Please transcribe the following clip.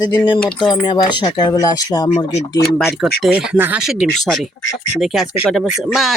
প্রতিদিনের মতো আমি আবার সকালবেলা আসলাম মুরগির ডিম বাইর করতে, না হাঁসের ডিম সরি। দেখি আজকে কটা বসে মা।